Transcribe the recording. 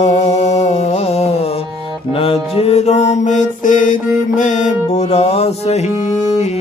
नजरों में तेरी मैं बुरा सही।